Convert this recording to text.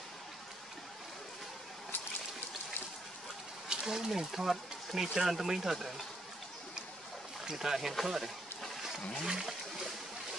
អូ មិនថតគ្នាច្រើនទៅមិញថតទៅ គឺថាហ៊ានថតទេ។